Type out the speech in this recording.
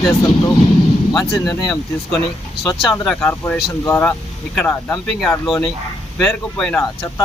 ఉద్దేశంతో మంచి నిర్ణయం తీసుకొని స్వచ్ఛాంధ్ర కార్పొరేషన్ ద్వారా ఇక్కడ డంపింగ్ యార్డ్లోని పేరుకుపోయిన చెత్త.